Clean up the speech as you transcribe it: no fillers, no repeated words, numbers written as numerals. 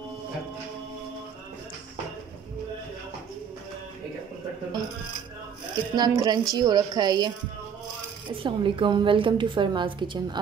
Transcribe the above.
कितना क्रंची हो रखा है ये। अस्सलाम वालेकुम, welcome to Farma's kitchen.